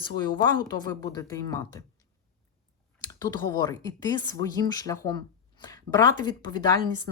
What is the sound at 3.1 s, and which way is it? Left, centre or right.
A woman's voice, centre.